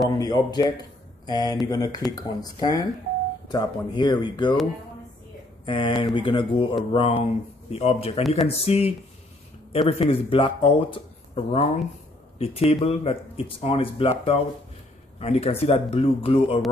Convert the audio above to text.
The object, and you're gonna click on scan, tap on here we go, and we're gonna go around the object, and you can see everything is blacked out around the table that it's on is blacked out, and you can see that blue glow